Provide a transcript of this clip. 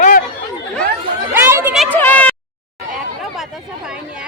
এইদিকে। একটা বাতাসা পাইনি।